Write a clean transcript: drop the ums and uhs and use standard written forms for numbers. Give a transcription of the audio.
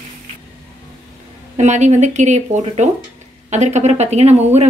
இந்த மாதிரி வந்து கீரையை போட்டுட்டோம். அதற்கப்புறம் பார்த்திங்கன்னா நம்ம ஊற